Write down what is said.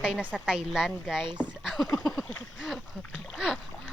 Tayo nasa Thailand, guys.